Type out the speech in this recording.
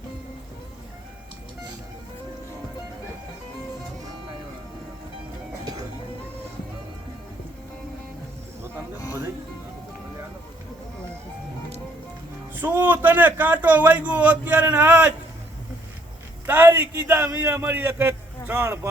શું તને કાંટો વાગ્યો અત્યારે ને આજ? તારી કીધા મીરા મળી એક એક ક્ષણ.